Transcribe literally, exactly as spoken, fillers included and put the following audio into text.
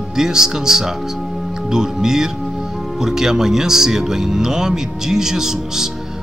Descansar, dormir, porque amanhã cedo, em nome de Jesus,